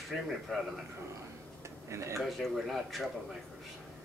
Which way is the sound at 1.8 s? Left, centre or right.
Right.